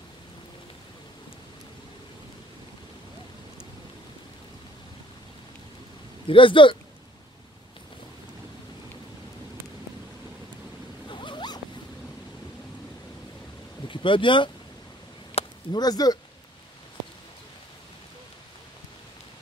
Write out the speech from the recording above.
Il reste deux. Récupère bien. Il nous reste deux.